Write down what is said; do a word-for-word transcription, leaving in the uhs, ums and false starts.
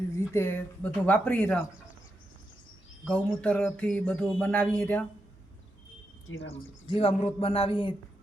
રીતે બધું વાપરી રહ્યા, ગૌમૂત્રથી બધું બનાવી રહ્યા, જીવામૃત બનાવી.